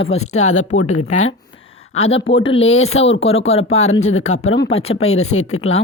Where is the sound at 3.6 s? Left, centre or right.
Left.